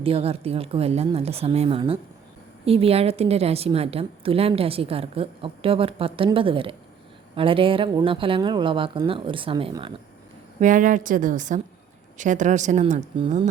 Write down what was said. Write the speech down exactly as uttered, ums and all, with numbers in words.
ഉദ്യോഗാർത്ഥികൾക്കുമെല്ലാം നല്ല സമയമാണ്. ഈ വ്യാഴത്തിന്റെ രാശിമാറ്റം തുലാം രാശിക്കാർക്ക് ഒക്ടോബർ പത്തൊൻപത് വരെ വളരെയേറെ ഗുണഫലങ്ങൾ ഉളവാക്കുന്ന ഒരു സമയമാണ്. വ്യാഴാഴ്ച ദിവസം ക്ഷേത്രദർശനം നടത്തുന്നത്.